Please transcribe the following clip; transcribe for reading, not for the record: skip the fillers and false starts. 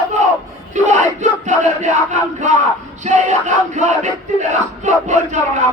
জুলাই যোদ্ধাদের যে আকাঙ্ক্ষা, সেই আকাঙ্ক্ষার ভিত্তিতে রাষ্ট্র পরিচালনা।